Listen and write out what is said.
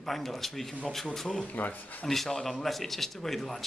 Bangor last week and Rob scored 4. Right. And he started on the left. It's just the way the lads